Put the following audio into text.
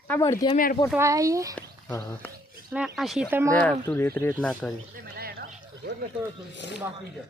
આ બળદિયા એરપોર્ટ વાળા આવીએ. હા. ને આ ખેતરમાં. તું રેત રેત ના કરી.